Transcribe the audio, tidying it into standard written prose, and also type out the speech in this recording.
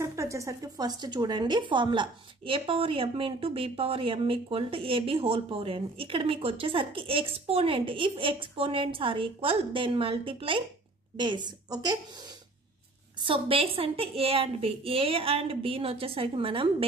వచ్చేసరికి ఫస్ట్ చూడండి formula a power m into b power m equal to ab whole power n. ఇక్కడ మీకు వచ్చేసరికి exponent, if exponents are equal then multiply base. Okay, so base అంటే a and b. A and బిని వచ్చేసరికి మనం.